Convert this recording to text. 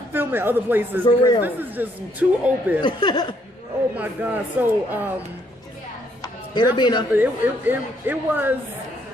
Filming other places. For real. This is just too open. Oh my God. So It'll be enough. It was.